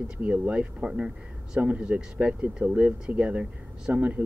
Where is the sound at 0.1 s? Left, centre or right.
Centre.